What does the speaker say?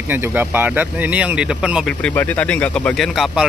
Juga padat. Ini yang di depan mobil pribadi tadi nggak kebagian, kapal.